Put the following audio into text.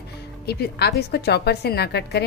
आप इसको चॉपर से ना कट करें।